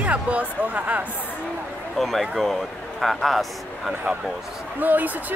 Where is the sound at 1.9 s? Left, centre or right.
Centre.